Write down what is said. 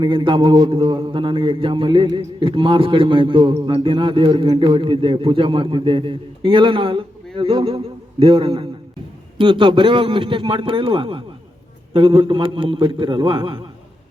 ನನಗಿಂತ ಮಗು ಹುಟ್ಟಿದು ಅಂತ, ನನಗೆ ಎಕ್ಸಾಮಲ್ಲಿ ಇಷ್ಟು ಮಾರ್ಕ್ಸ್ ಕಡಿಮೆ ಆಯಿತು, ನಾನು ದಿನ ದೇವ್ರಿಗೆ ಗಂಟೆ ಹೊಡ್ತಿದ್ದೆ, ಪೂಜೆ ಮಾಡ್ತಿದ್ದೆ, ಹಿಂಗೆಲ್ಲ ನಾವೆಲ್ಲ ಬೈಯೋದು ದೇವರನ್ನ. ನೀವು ಬರೆಯುವಾಗ ಮಿಸ್ಟೇಕ್ ಮಾಡ್ತೀರಾ ಇಲ್ವಾ? ತೆಗೆದ್ಬಿಟ್ಟು ಮತ್ತೆ ಮುಂದೆ ಬರಿತೀರಲ್ವಾ?